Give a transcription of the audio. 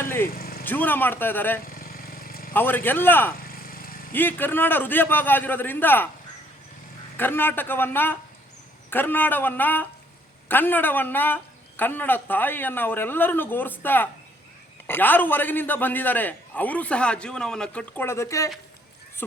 ಅಲ್ಲಿ ಜೀವನ ಮಾಡ್ತಾ ಇದ್ದಾರೆ. ಅವರಿಗೆಲ್ಲ ಈ ಕರ್ನಾಡ ಹೃದಯ ಭಾಗ ಆಗಿರೋದ್ರಿಂದ ಕರ್ನಾಟಕವನ್ನು, ಕರ್ನಾಡವನ್ನು, ಕನ್ನಡವನ್ನು, ಕನ್ನಡ ತಾಯಿಯನ್ನು ಅವರೆಲ್ಲರನ್ನು ಗೌರವಿಸ್ತಾ, ಯಾರು ಹೊರಗಿನಿಂದ ಬಂದಿದ್ದಾರೆ ಅವರು ಸಹ ಜೀವನವನ್ನು ಕಟ್ಕೊಳ್ಳೋದಕ್ಕೆ.